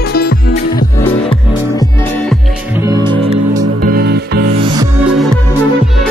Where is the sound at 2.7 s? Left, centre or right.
Centre.